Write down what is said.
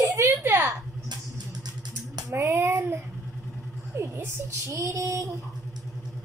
Did that? Man, dude, is he cheating?